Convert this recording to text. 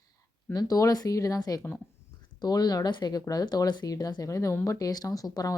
இந்த தோலை சீவிட்டு தான் சேர்க்கணும், தோலோட சேர்க்கக்கூடாது, தோலை சீவிட்டு தான் சேர்க்கணும். இது ரொம்ப டேஸ்ட்டாகவும் சூப்பராகவும்.